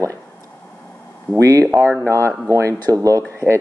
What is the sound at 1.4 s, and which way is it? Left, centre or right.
Speech, right.